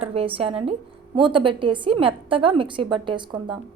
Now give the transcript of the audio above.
వేసానండి. మూత పెట్టేసి మెత్తగా మిక్సీ పట్టేసుకుందాం.